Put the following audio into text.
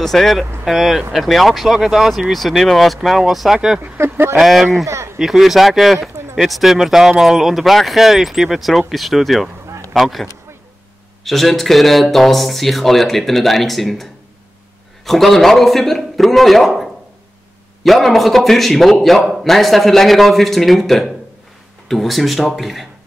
Sehr ein bisschen angeschlagen da, sie wissen nicht mehr, was genau was sagen. Ich würde sagen, jetzt tun wir da mal unterbrechen. Ich gebe zurück ins Studio. Danke. Schon schön zu hören, dass sich alle Athleten nicht einig sind. Kommt gerade ein Anruf über. Bruno, ja? Ja, wir machen gerade Fürschi. Mal, ja. Nein, es darf nicht länger gehen als 15 Minuten. Du, wo sind wir stehen geblieben?